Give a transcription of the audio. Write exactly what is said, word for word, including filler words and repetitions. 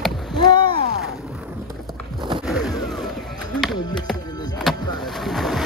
Yeah! We gonna mix it in this.